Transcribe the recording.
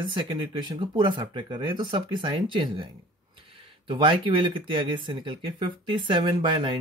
Second equation को पूरा subtract कर रहे हैं तो सबकी साइन चेंज हो जाएंगे। तो y की वैल्यू कितनी आ गई इससे निकल के 57/19।